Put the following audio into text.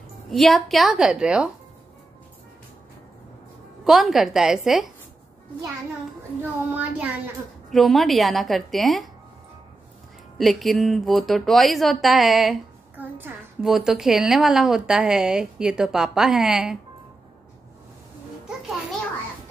ये आप क्या कर रहे हो? कौन करता है इसे? रोमा डियाना। रोमा डियाना करते हैं, लेकिन वो तो टॉयज होता है। कौन सा? वो तो खेलने वाला होता है, ये तो पापा हैं। ये तो खेलने वाला।